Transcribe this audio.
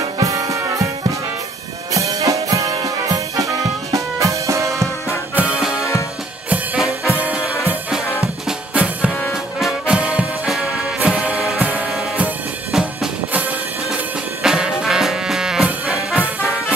(no speech)